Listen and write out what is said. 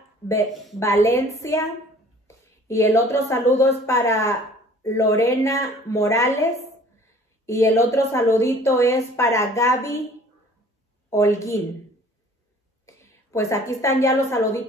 Valencia. Y el otro saludo es para Lorena Morales. Y el otro saludito es para Gaby Holguín. Pues aquí están ya los saluditos.